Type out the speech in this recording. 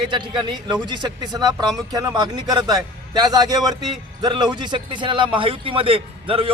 ठिकाणी लहुजी शक्ती सेना प्रामुख्यानं मागणी करत आहे, त्या जागेवरती जर लहुजी शक्ती सेनेला महायुतीमध्ये जर